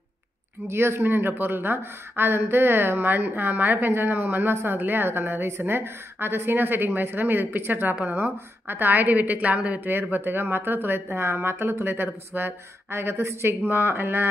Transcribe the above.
Geosmin என்ற பொருள் தான். அது வந்து மழை பெஞ்சாலும் நமக்கு மண் வாசம் அதுலேயே அதுக்கான ரீசனு. அது சீனோசைட்டிக் மைசலம், இதுக்கு பிக்சர் ட்ரா பண்ணணும். அது ஆயிடி விட்டு கிளாமிடி விட்டு வேறுபடுத்துக, மத்தள துளை தடுப்பு சுவர், அதுக்கடுத்து ஸ்டிக்மா எல்லாம்.